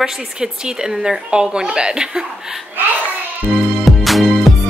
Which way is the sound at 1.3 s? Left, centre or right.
Right.